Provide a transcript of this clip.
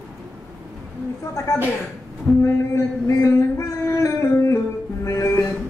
Solta a cadeira.